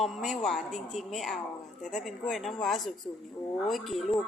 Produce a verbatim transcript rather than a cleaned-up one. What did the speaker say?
อมไม่หวานจริงๆไม่เอาค่ะแต่ถ้าเป็นกล้วยน้ำว้าสุกๆนี่โอ้ยกี่ลูก